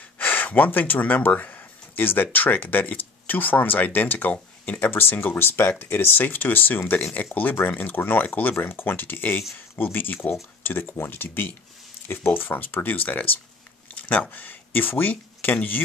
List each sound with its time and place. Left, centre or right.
0.2 s speech: left
8.5 s speech: left